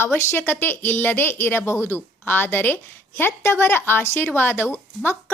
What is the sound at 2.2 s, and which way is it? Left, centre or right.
Speech, left.